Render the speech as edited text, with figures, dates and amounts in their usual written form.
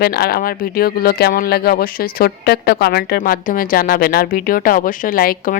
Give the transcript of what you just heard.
আর আমার ভিডিওগুলো কেমন লাগে অবশ্যই ছোট্ট একটা কমেন্টের মাধ্যমে জানাবেন। আর ভিডিওটা অবশ্যই লাইক, কমেন্ট।